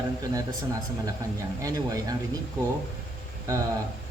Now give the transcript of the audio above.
Cuneta sa nasa Malacanang. Anyway, ang rinig ko,